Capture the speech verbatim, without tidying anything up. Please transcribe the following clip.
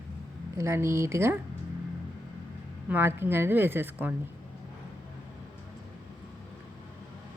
ఇలా నీట్గా మార్కింగ్ అనేది వేసేసుకోండి.